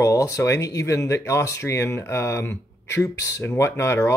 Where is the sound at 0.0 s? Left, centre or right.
Left.